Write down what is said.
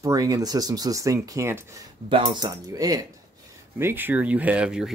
Spring in the system so this thing can't bounce on you. And make sure you have your